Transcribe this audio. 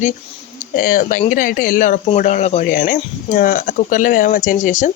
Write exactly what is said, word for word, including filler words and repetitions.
ഭയങ്കരമായിട്ട് എല്ലാം ഉറപ്പും കൂടെ ഉള്ള കോഴിയാണ്. കുക്കറിൽ വേകാൻ വെച്ചതിന് ശേഷം.